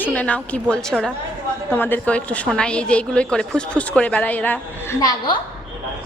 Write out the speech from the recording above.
শুনে নাও কি বলছে ওরা, তোমাদেরকেও একটু শোনাই। এই যে এইগুলোই করে ফুসফুস করে বেড়ায় এরা। না গো।